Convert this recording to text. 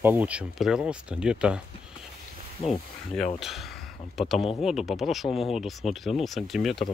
Получим прирост где-то, ну, я вот по тому году, по прошлому году смотрю, ну, сантиметр.